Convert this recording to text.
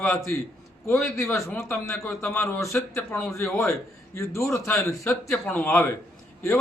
કરવાથી કોઈ દિવસ હું તમને કોઈ તમારું અસત્યપણું જે હોય એ દૂર થાય ને સત્યપણું આવે. એવા.